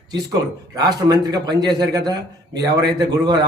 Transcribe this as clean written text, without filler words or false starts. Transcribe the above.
తీసుకోరు. రాష్ట్ర మంత్రిగా పనిచేశారు కదా మీరు, ఎవరైతే గుడివాడ.